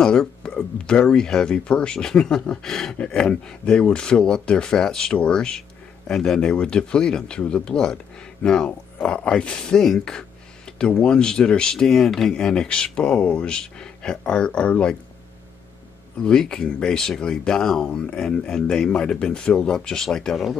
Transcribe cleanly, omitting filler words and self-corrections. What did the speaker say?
They're a very heavy person. And they would fill up their fat stores, and then they would deplete them through the blood. Now, I think the ones that are standing and exposed are like leaking basically down, and they might have been filled up just like that other.